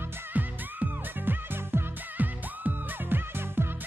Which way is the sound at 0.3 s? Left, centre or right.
Right.